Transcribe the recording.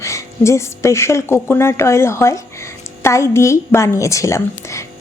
যে special coconut oil হয় তাই দিয়েই বানিয়েছিলাম।